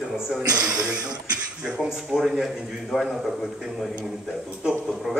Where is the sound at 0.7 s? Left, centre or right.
Centre.